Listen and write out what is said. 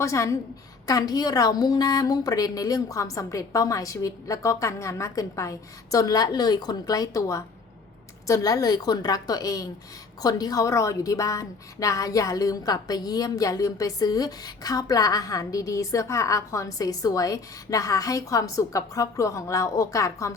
ราะฉะนั้นการที่เรามุ่งหน้ามุ่งประเด็นในเรื่องความสำเร็จเป้าหมายชีวิต แล้วก็การงานมากเกินไป จนละเลยคนใกล้ตัว จนละเลยคนรักตัวเอง คนที่เขารออยู่ที่บ้านนะคะอย่าลืมกลับไปเยี่ยม อย่าลืมไปซื้อข้าวปลาอาหารดีๆ เสื้อผ้าอาภรณ์สวยๆนะคะ ให้ความสุขกับครอบครัวของเราโอกาสความ